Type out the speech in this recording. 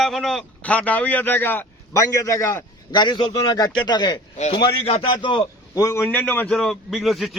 এখনো খাদা হইয়া থাকা, ভাঙ্গিয়া থাকা, গাড়ি চলতো না, গাড়িটা থাকে। তোমার এই গাতা তো অন্যান্য মানুষেরও বিঘ্ন সৃষ্টি।